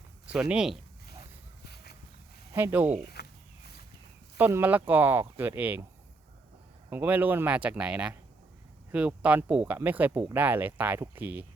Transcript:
ส่วนนี้ ให้ดู ต้นมะละกอเกิดเอง ผมก็ไม่รู้มันมาจากไหนนะ คือตอนปลูกอะไม่เคยปลูกได้เลยตายทุกที